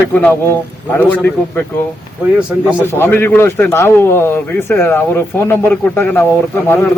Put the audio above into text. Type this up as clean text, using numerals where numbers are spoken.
ನಾವು ಅಳವಂಡಿಗೆ ಹೋಗ್ಬೇಕು. ನಮ್ಮ ಸ್ವಾಮೀಜಿಗಳು ಅಷ್ಟೇ, ನಾವು ಅವರ ಫೋನ್ ನಂಬರ್ ಕೊಟ್ಟಾಗ ನಾವು ಅವ್ರ ಹತ್ರ ಮಾತಾಡಿದಾಗ.